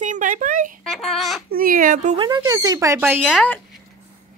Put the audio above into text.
Saying bye-bye? Yeah, but we're not going to say bye-bye yet.